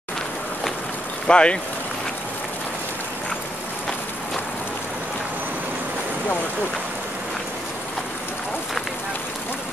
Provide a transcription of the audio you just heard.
Vai? Andiamo su.